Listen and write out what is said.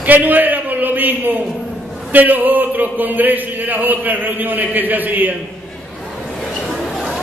Que no éramos lo mismo de los otros congresos y de las otras reuniones que se hacían.